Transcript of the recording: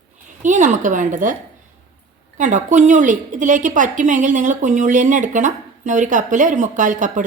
ഇനി നമുക്ക് വേണ്ടത് കണ്ടോ കുഞ്ഞുള്ളി. ഇതിലേക്ക് പറ്റുമെങ്കിൽ നിങ്ങൾ കുഞ്ഞുള്ളി തന്നെ എടുക്കണം. ഞാൻ ഒരു കപ്പിൽ ഒരു 3/4 കപ്പ്.